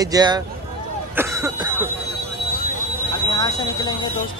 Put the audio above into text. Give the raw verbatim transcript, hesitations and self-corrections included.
जय। अब यहाँ से निकलेंगे दोस्तों।